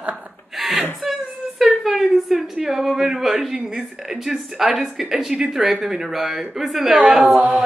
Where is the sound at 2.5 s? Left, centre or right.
Centre.